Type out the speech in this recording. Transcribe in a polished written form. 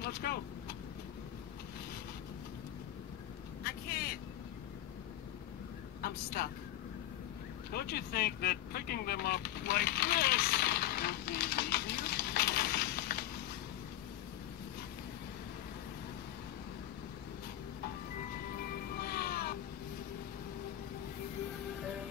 Let's go. I can't. I'm stuck. Don't you think that picking them up like this would be easier?